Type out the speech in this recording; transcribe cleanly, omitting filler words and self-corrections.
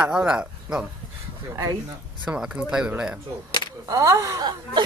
Like that. Go on. Hey. Something I can play with later. Oh.